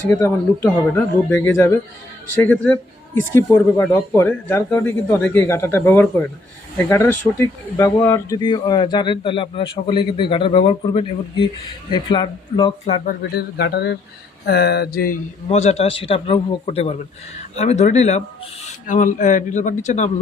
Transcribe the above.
সেক্ষেত্রে আমার লুপটা হবে না, লুপ ভেঙে যাবে, সেক্ষেত্রে স্কিপ পড়বে বা ডগ পড়ে, যার কারণে কিন্তু অনেকে এই গাটারটা ব্যবহার করে না। এই গাটারের সঠিক ব্যবহার যদি জানেন তাহলে আপনারা সকলেই কিন্তু এই গাটার ব্যবহার করবেন, এমনকি এই flat block flat বার বেডের গাটারের যেই মজাটা সেটা আপনারা উপভোগ করতে পারবেন। আমি ধরে নিলাম আমার নিডল বার নিচে নামলো।